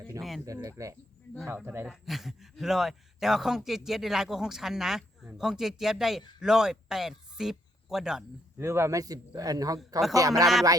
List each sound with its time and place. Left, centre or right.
0.2 s speech: centre
0.4 s a man's voice: right
1.5 s speech: right
1.9 s speech: centre
8.5 s speech: right
9.0 s a man's voice: right